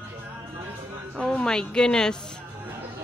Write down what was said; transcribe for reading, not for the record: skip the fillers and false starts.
Oh my goodness.